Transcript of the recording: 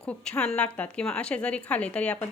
खूप छान लागतात किंवा असे जरी खाले तरी आपण.